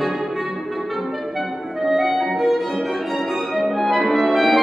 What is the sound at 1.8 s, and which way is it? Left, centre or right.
Music, centre.